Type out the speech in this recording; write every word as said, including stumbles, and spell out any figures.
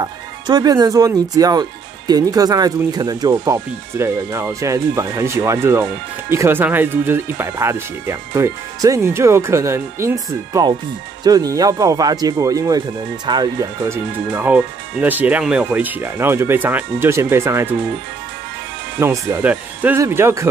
就会变成说你只要点一颗伤害珠，你可能就暴毙之类的。然后现在日版很喜欢这种一颗伤害珠就是一百趴的血量，对，所以你就有可能因此暴毙，就是你要爆发，结果因为可能你插了一两颗星珠，然后你的血量没有回起来，然后你就被伤害，你就先被伤害珠弄死了。对，这是比较可。